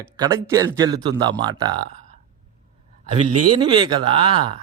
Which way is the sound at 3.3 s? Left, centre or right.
Right.